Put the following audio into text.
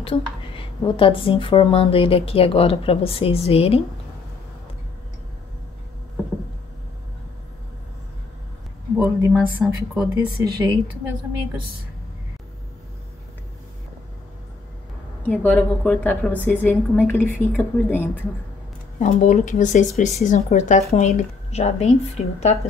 Vou estar desenformando ele aqui agora para vocês verem. O bolo de maçã ficou desse jeito, meus amigos. E agora eu vou cortar para vocês verem como é que ele fica por dentro. É um bolo que vocês precisam cortar com ele já bem frio, tá?